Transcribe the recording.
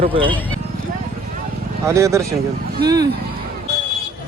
रुपये आले का दर्शन घेऊन? हम्म.